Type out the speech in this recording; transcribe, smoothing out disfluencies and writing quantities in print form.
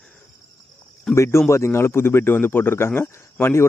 பெட்டும் பார்த்தீங்கன்னாலும் புது பெட்டு வந்து போட்டிருக்காங்க. வண்டியோட.